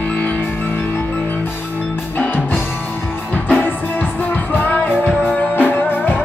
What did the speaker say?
This is the flyer.